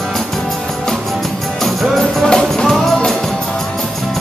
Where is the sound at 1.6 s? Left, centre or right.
Centre.